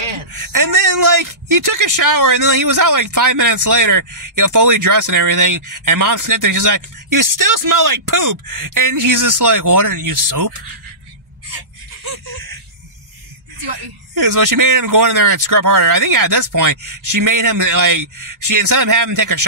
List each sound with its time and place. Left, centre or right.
0.3 s speech: right
12.0 s a sound: right
14.1 s speech: right